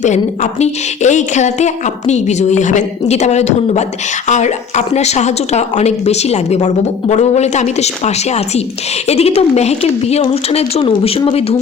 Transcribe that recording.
আপনি এই খেলাতে আপনিই বিজয়ী হবেন। গীতা বলে ধন্যবাদ, আর আপনার সাহায্যটা অনেক বেশি লাগবে বড়বাবু। বড়বাবু বলে তো আমি তো পাশে আছি। এদিকে তো মেহেকের বিয়ের অনুষ্ঠানের জন্য ভীষণভাবে ধুম।